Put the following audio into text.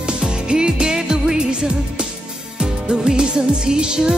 He gave the reasons he should.